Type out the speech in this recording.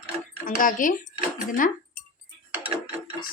ಹಾಗಾಗಿ ಇದನ್ನು.